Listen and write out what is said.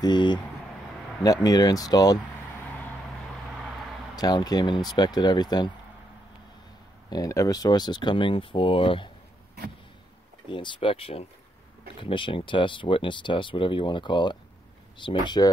The net meter installed. Town came and inspected everything. And Eversource is coming for the inspection, commissioning test, witness test, whatever you want to call it. Just to make sure